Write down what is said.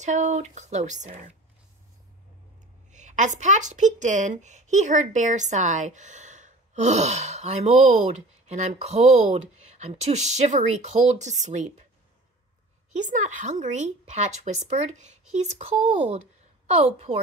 Tiptoed closer. As Patch peeked in, he heard Bear sigh. "Oh, I'm old and I'm cold. I'm too shivery cold to sleep." "He's not hungry," Patch whispered. "He's cold. Oh, poor